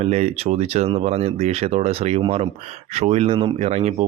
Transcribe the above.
ചോദിച്ചതെന്ന് പറഞ്ഞ് ദേഷ്യത്തോടെ ശ്രീകുമാറും ഷോയിൽ നിന്നും ഇറങ്ങിപ്പോകും.